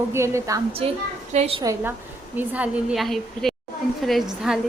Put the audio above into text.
गेलेत आमचे फ्रेश व्हायला. मी झालेली आहे फ्रेश, पण फ्रेश झाले.